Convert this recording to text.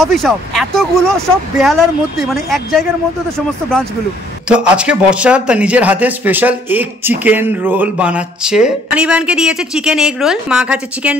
Coffee shop, এতগুলো সব বেহালার মধ্যে, মানে এক জায়গার মধ্যে তো সমস্ত ব্রাঞ্চগুলো। তো আজকে বর্ষা তার নিজের হাতে special egg chicken roll বানাচ্ছে। অনির্বাণকে দিয়েছে chicken egg roll, মা খাচ্ছে চিকেন।